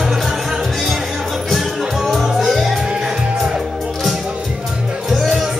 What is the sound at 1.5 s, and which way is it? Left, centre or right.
Music, centre.